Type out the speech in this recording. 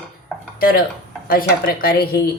तर अशा प्रकारे ही.